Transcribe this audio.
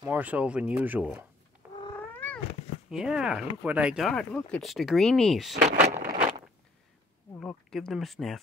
More so than usual. Yeah, look what I got. Look, it's the greenies. Look, give them a sniff.